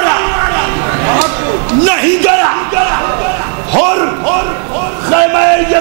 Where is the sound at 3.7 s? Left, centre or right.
Right.